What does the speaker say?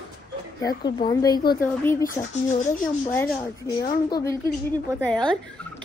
यार कुर्बान भाई को तो अभी भी शक नहीं हो रहा कि हम बाहर आ चुके हैं यार, उनको बिल्कुल भी नहीं पता यार।